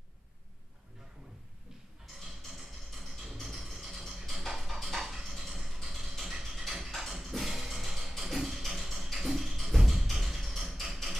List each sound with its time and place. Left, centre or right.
2.1 s music: centre
4.7 s a sound: centre
7.4 s music: centre